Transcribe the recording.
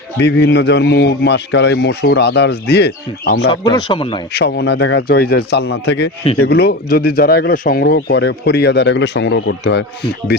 বিভিন্ন যেমন মুগ, মাসকালাই, মসুর, আদার্স দিয়ে আমরা সবগুলোর সমন্বয়। সমন্বয় দেখা যাচ্ছে ওই যে চালনা থেকে এগুলো যদি যারা এগুলো সংগ্রহ করে, ফরিয়াদার এগুলো সংগ্রহ করতে হয়।